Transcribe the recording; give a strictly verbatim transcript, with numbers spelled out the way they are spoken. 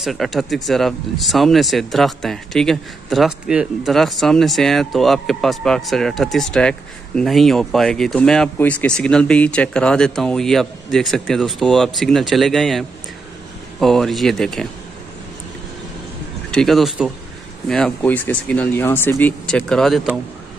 अठतीस ज़रा सामने से दरख्त हैं, ठीक है, दरख्त दरख्त सामने से हैं तो आपके पास पाक अठतीस ट्रैक नहीं हो पाएगी। तो मैं आपको इसके सिग्नल भी चेक करा देता हूँ। ये आप देख सकते हैं दोस्तों, आप सिग्नल चले गए हैं और ये देखें, ठीक है दोस्तों, मैं आपको इसके सिग्नल यहाँ से भी चेक करा देता हूँ।